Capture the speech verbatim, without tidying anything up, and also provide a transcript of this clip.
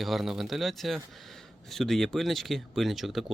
Гарна вентиляція. Всюди є пильнички, пильничок також.